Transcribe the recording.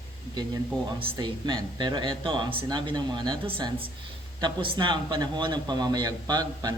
Ganyan po ang statement. Pero eto ang sinabi ng mga netizens, tapos na ang panahon ng pamamayagpag.